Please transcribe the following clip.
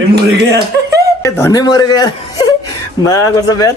मरेको यार, धन्य मरेको यार, मा कसम यार।